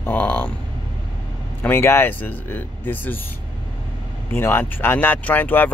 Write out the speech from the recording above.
I mean, guys, this is, you know, I'm not trying to